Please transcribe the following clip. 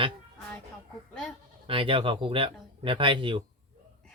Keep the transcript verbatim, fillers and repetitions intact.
อายเข้าคุกแล้ว อายเจ้าเข้าคุกแล้ว โดย แล้วไผสิอยู่